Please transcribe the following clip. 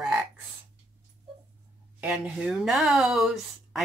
And who knows, I